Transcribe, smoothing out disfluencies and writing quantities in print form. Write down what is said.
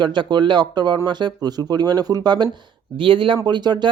চর্যা করলে অক্টোবর মাসে প্রচুর পরিমাণে ফুল পাবেন। দিয়ে দিলাম পরিচর্যা।